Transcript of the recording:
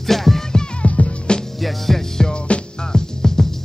That. Yes, yes, y'all.